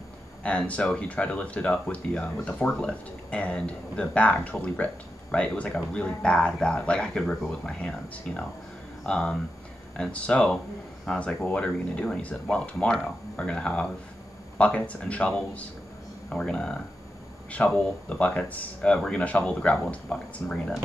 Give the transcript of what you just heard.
And so he tried to lift it up with the forklift, and the bag totally ripped, right? It was like a really bad bag. Like I could rip it with my hands, you know? And so I was like, well, what are we going to do? And he said, well, tomorrow we're going to have buckets and shovels, and we're going to shovel the buckets. We're going to shovel the gravel into the buckets and bring it in.